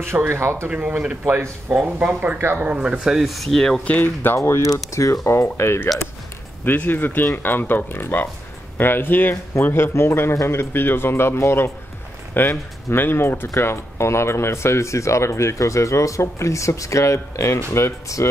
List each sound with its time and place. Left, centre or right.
0.0 s speech: right
0.7 s speech: right
1.2 s speech: right
2.0 s speech: right; by 3.4 s centre
3.5 s speech: centre
4.0 s speech: left
4.4 s speech: left
6.6 s speech: left